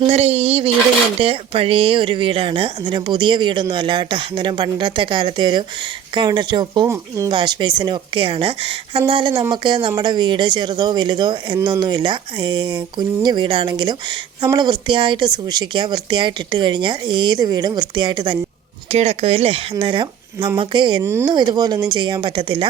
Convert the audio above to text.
അന്നേരം ഈ വീട് എന്റെ പഴയ ഒരു വീടാണ്. അന്നേരം പുതിയ വീടൊന്നും അല്ല കേട്ടോ. അന്നേരം പണ്ടത്തെ കാലത്തെ ഒരു കൗണ്ടർ ടോപ്പും വാഷ് ബേസിനും ഒക്കെയാണ്. എന്നാലും നമുക്ക് നമ്മുടെ വീട് ചെറുതോ വലുതോ എന്നൊന്നുമില്ല. കുഞ്ഞു വീടാണെങ്കിലും നമ്മൾ വൃത്തിയായിട്ട് സൂക്ഷിക്കുക. വൃത്തിയായിട്ടിട്ട് കഴിഞ്ഞാൽ ഏത് വീടും വൃത്തിയായിട്ട് തന്നെ കിടക്കുമല്ലേ. അന്നേരം നമുക്ക് എന്നും ഇതുപോലൊന്നും ചെയ്യാൻ പറ്റത്തില്ല.